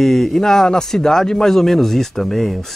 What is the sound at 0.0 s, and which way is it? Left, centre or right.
A man's voice, centre.